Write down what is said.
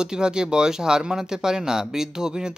প্রতিভাকে বয়স হার মানাতে পারে না। বৃদ্ধ অভিনেতা।